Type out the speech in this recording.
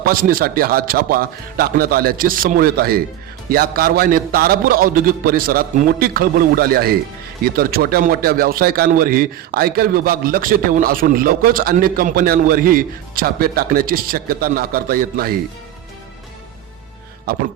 तपासणीसाठी हा छापा टाकण्यात आल्याचे समोर येत आहे. या कारवाईने तारापूर औद्योगिक परिसरात मोठी खळबळ उडाली आहे. इतर छोट्या मोठ्या व्यावसायिकांवरही आयकर विभाग लक्ष ठेवून असून लवकरच अन्य कंपन्यांवरही छापे टाकण्याची शक्यता नाकारता येत नाही. आपण.